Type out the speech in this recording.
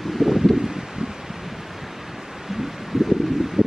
(no speech)